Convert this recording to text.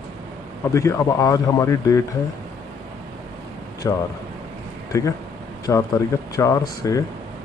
अब देखिए, अब आज हमारी डेट है 4, ठीक है, 4 तारीख है, 4 से।